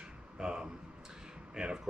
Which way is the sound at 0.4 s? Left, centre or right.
Centre.